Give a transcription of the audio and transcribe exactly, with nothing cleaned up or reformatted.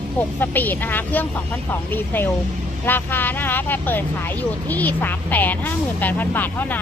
หก speed นะคะ เครื่อง สองพันสอง ดีเซล ราคานะคะ แพรเปิดขายอยู่ที่ สามแสนห้าหมื่นแปดพัน บาทเท่านั้น